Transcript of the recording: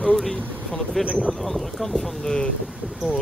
Olie van het werk aan de andere kant van de